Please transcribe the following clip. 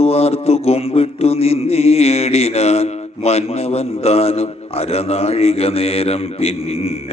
വാർത്തു കുമ്പിട്ടു നിന്നേടിനാൻ മന്നവൻ താനും അരനാഴിക നേരം പിന്നെ.